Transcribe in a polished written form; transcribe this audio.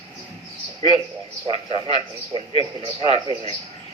เรื่องของความสามารถของคนเรื่องคุณภาพเรื่องอะไร